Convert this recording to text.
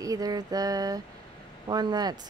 Either the one that's